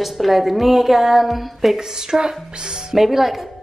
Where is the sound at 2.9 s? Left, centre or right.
Centre.